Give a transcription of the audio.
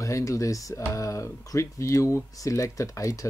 Handle this GridView selected item.